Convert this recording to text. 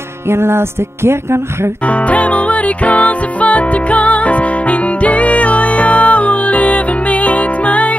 Een laaste keer kan groet. Klim oor die krans en vat de kans en deel jou lewe met my.